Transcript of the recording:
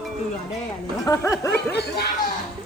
เกลือแน่เลย